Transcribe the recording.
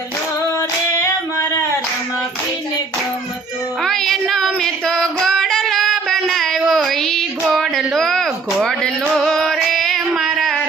રે મારા રામાપીરને ગમતો. એનો મેં તો ગોડલો બનાવ્યો, ઈ ગોડલો ગોડલો રે મારા.